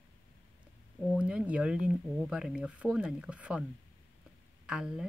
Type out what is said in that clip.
O는 열린 O 발음이에요. Von 아니고 von. Alle.